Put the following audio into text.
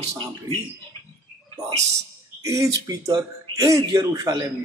સાંભળી. બસ, એ જ પિતર, એ જ યરુશાલેમ.